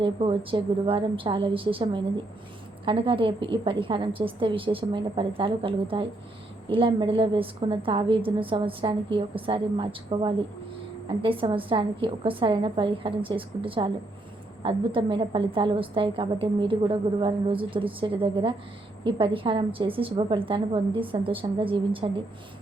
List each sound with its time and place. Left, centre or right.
0.0 s a woman's voice: right